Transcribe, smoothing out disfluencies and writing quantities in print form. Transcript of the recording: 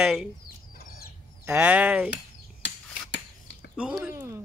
এই।